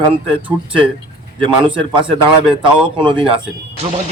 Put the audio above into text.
ছুটছে যে মানুষের পাশে দাঁড়াবে, তাও কোনোদিন আসেনি।